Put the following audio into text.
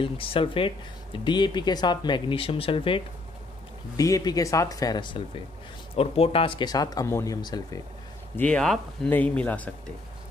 Sulphate, DAP के साथ magnesium sulphate, DAP के साथ फेरस सल्फेट और पोटास के साथ अमोनियम सल्फेट, ये आप नहीं मिला सकते।